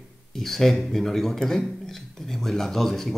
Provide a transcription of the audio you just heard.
y C menor o igual que D, es decir, tenemos en las dos desigualdades.